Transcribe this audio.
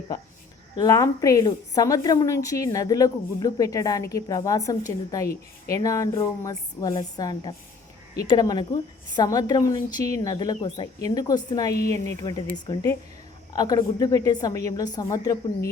లాంప్రేలు సముద్రం నుంచి నదులకు గుడ్లు పెట్టడానికి ప్రవాసం చెందుతాయి. ఎనాడ్రోమస్ వలస అంట. ఇక్కడ మనకు సముద్రం నుంచి నదులకు వస్తాయి. ఎందుకు వస్తున్నాయి అనేటువంటి తీసుకుంటే అక్కడ గుడ్లు పెట్టే సమయంలో సముద్రపు